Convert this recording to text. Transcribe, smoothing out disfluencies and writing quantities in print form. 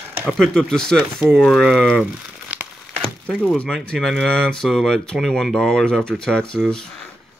I picked up the set for, I think it was $19.99, so like $21 after taxes.